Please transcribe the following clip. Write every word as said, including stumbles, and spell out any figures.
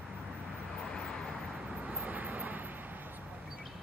(no speech)